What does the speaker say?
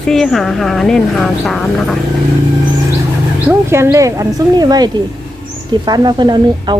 455เน้น53นะคะ ลุงเขียนเลขอันซุมนี้ไว้ที่ฝันว่าเพิ่นเอาเนื้อเอา